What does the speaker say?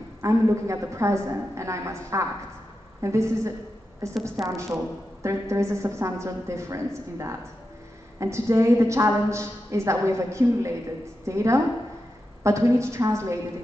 I'm looking at the present and I must act. And this is a substantial, there is a substantial difference in that. And today the challenge is that we have accumulated data, but we need to translate it.